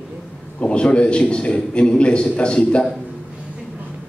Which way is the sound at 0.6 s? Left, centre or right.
Centre.